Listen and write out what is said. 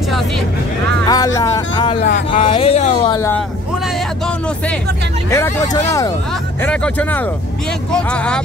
Así. A ella o a la... Una de ellas dos, no sé. ¿Era colchonado? ¿Era colchonado? Bien colchonado. Ah,